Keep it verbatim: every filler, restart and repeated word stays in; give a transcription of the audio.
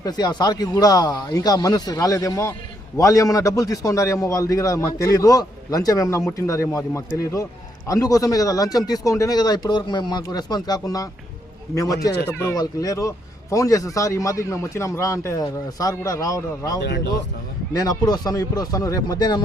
చెప్పేసి ఆ సార్కి కూడా ఇంకా మనసు రాలేదేమో, వాళ్ళు ఏమైనా డబ్బులు తీసుకున్నారేమో వాళ్ళ దగ్గర మాకు తెలియదు, లంచం ఏమైనా ముట్టిండారేమో అది మాకు తెలియదు. అందుకోసమే కదా లంచం తీసుకుంటేనే కదా ఇప్పటివరకు మేము మాకు రెస్పాన్స్ కాకుండా మేము వచ్చేటప్పుడు వాళ్ళకి లేరు. ఫోన్ చేస్తే సార్ ఈ మధ్యకి మేము వచ్చినాం రా అంటే సార్ కూడా రావ రావట్లేదు. నేను అప్పుడు వస్తాను ఇప్పుడు వస్తాను రేపు మధ్యాహ్నం.